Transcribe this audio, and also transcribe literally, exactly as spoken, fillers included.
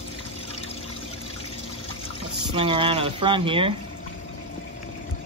Let's swing around to the front here.